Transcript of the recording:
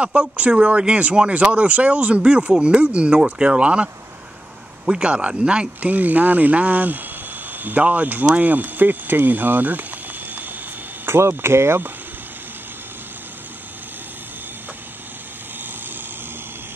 Folks, here we are again, Swannie's Auto Sales in beautiful Newton, North Carolina. We got a 1999 Dodge Ram 1500 Club Cab.